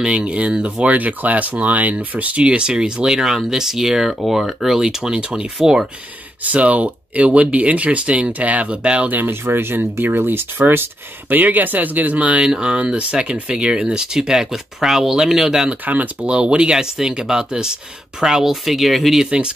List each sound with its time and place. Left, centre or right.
0.0 s speech: right
0.8 s speech: right; by 5.9 s centre
6.4 s speech: right
9.3 s speech: right
10.0 s speech: right
11.2 s speech: right
12.4 s speech: right
15.8 s speech: right
16.3 s speech: right
16.7 s speech: centre
19.2 s speech: right